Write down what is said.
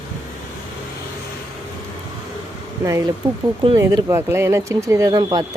நான் இதில் பூ பூக்குன்னு எதிர்பார்க்கல, ஏன்னா சின்ன சின்னதாக தான் பார்த்தேன்.